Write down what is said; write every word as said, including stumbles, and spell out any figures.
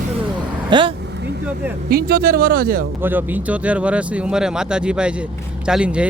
હે, પંચોતેર વર્ષ છે. જો પંચોતેર વર્ષની ઉંમરે માતાજી ભાઈ છે ચાલીને જઈ.